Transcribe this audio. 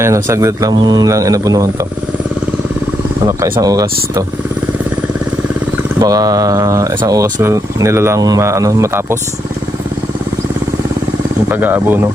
Ayan, saglit lang inabunuhan to. Ano pa, isang oras to. Baka isang oras nila lang matapos yung pag-aabono.